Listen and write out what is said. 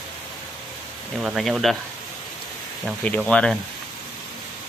Ini warnanya udah yang video kemarin.